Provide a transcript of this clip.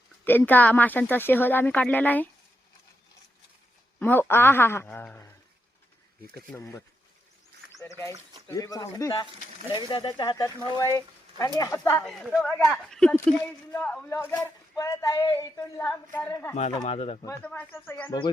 त्यांचा माशांचा शहद आम्ही काढलेला आहे. मग आ हा हा. एकच नंबर. तर गाईस, तुम्ही बघू शकता, रविदादाच्या हातात मऊ आहे आणि आता तो बघा, ब्लॉगर पळत आहे इथून लांब, कारण माझा दाखव. मधमाशा सगळ्यांना. बघू.